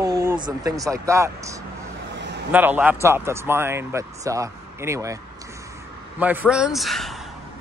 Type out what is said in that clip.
And things like that. Not a laptop, that's mine, but anyway. My friends,